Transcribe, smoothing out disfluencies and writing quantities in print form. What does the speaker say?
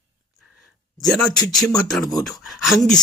ಜನ ಚುಚ್ಚಿ ಮಾತಾಡ್ಬೋದು. ಹಂಗೆ.